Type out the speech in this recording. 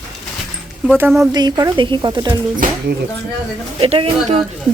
বোতাম অবধি করো, দেখি কতটা লুজ হয়। এটা কিন্তু।